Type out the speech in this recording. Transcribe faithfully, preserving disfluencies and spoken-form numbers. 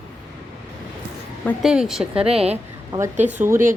ಮತ್ತು ವೀಕ್ಷಕರೇ, ಅವತ್ತೇ ಸೂರ್ಯ.